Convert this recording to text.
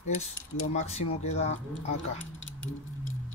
Es lo máximo que da acá.